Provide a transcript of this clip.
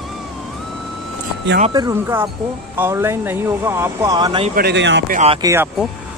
यहाँ पे रूम का आपको ऑनलाइन नहीं होगा, आपको आना ही पड़ेगा। यहाँ पे आके आपको।